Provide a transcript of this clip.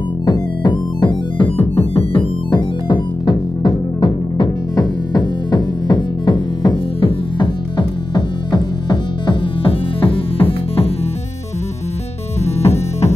(no speech)